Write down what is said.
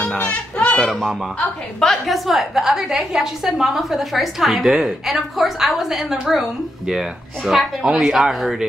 Instead of mama. Okay, but guess what? The other day he actually said mama for the first time. He did. And of course I wasn't in the room. Yeah. So only I heard it.